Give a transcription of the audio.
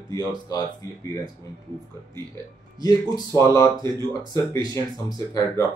है और स्कार्स की अपीयरेंस को इम्प्रूव करती है। ये कुछ सवालात थे जो अक्सर पेशेंट्स हमसे फैट ग्राफ्ट।